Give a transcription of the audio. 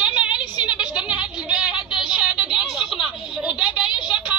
الجماعة اللي سينا باش درنا هاد الشهادة ديال السكنة، ودابا جا.